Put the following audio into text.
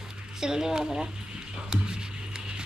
जल्दी बाबा।